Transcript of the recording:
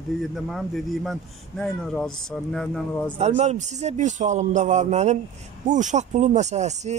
Deyəndə mənim dediyimə nə ilə razısan, nə ilə razı deyilsən? Əli müəllim, sizə bir sualım da var mənim. Bu uşaq pulu məsələsi.